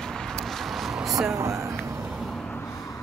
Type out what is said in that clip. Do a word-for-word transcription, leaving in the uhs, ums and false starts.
So, uh,